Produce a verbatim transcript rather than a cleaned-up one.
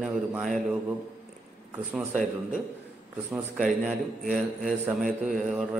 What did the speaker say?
ഒരു മായാലോകം ക്രിസ്മസ് ആയിട്ടുണ്ട്. ക്രിസ്മസ് കഴിഞ്ഞാലും ഏത് സമയത്ത്.